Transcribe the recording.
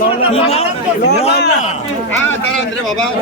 হ্যাঁ, দাঁড়ান রে বাবা।